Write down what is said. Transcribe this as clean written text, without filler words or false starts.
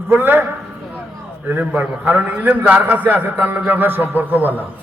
পড়লে ইলিম বাড়বো, কারণ ইলিম যার কাছে আছে তার লগে আপনার সম্পর্ক ভালা।